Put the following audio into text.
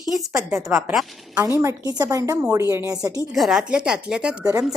हीच पद्धत वापरा. आणि मटकीचं भांडं मोड येण्यासाठी घरातल्या त्यातल्या त्यात गरम.